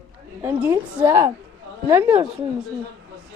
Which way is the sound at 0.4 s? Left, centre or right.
Centre.